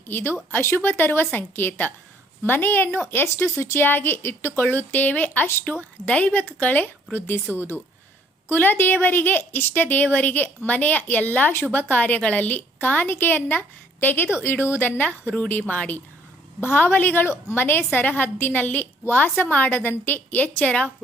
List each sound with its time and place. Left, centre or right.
0.1 s a woman's voice: left
3.2 s speech: left
3.8 s a woman's voice: left
6.1 s a woman's voice: left
8.4 s a woman's voice: left
16.6 s a woman's voice: left